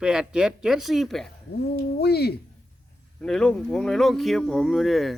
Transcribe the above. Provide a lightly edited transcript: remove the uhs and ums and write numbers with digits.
87748 อุ้ย ในโลกผมในโลกคลิปผมอยู่ดิ